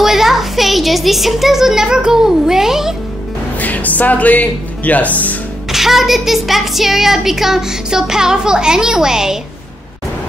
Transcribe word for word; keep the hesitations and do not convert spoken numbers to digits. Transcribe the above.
Without phages, these symptoms would never go away? Sadly, yes. How did this bacteria become so powerful anyway?